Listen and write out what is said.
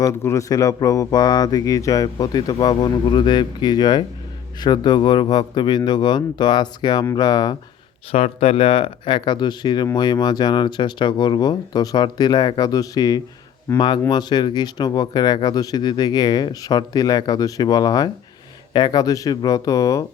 গুরু শ্রীল প্রভুপাদ কি জয়, পতিত পাবন গুরুদেব কি জয়। শ্রদ্ধ গৌর ভক্তবৃন্দগণ, তো আজকে আমরা ষটতিলা একাদশীর মহিমা জানার চেষ্টা করব। তো ষটতিলা একাদশী মাঘ মাসের কৃষ্ণপক্ষের একাদশী তিথিকে ষটতিলা একাদশী বলা হয়। একাদশী ব্রত।